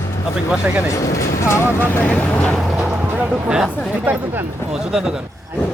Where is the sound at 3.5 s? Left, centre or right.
Centre.